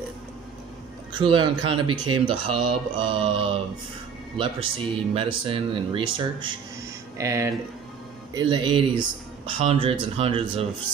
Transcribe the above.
Culion kind of became the hub of leprosy medicine and research, and in the 80s, hundreds and hundreds of